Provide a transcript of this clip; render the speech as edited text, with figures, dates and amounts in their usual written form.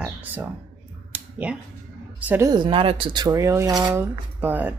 So yeah. So this is not a tutorial, y'all, but